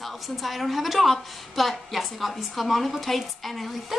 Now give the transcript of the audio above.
Since I don't have a job. But yes, I got these Club Monaco tights and I like them.